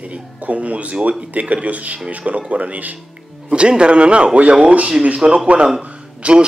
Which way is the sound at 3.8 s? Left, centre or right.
Right.